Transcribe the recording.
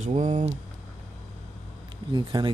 As well. You can kind of